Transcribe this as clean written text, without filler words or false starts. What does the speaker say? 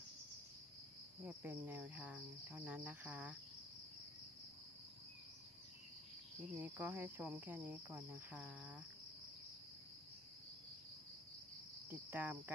เพื่อเป็นแนวทางเท่านั้นนะคะ คลิปนี้ก็ให้ชมแค่นี้ก่อนนะคะ ติดตาม